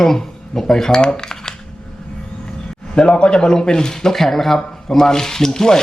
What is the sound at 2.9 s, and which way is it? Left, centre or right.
Speech, left.